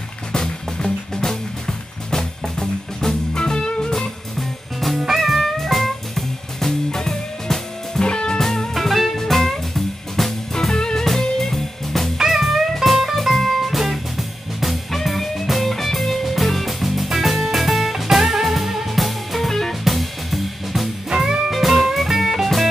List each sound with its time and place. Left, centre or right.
0.3 s music: left
3.3 s music: left
4.4 s music: centre
6.9 s music: left
8.0 s music: left
8.4 s music: centre
8.7 s music: centre
10.5 s music: centre
11.1 s music: centre
21.1 s music: right
21.5 s music: centre